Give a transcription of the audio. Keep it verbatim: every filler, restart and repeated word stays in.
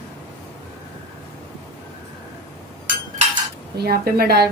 तो यहाँ पे मैं डाल।